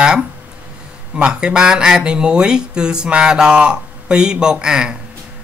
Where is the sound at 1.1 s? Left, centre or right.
Centre.